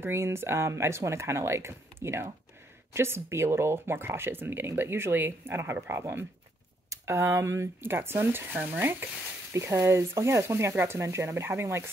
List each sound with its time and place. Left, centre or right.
0.0 s speech: right